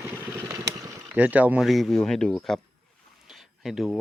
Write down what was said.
เดี๋ยวจะเอามารีวิวให้ดูครับ ให้ดู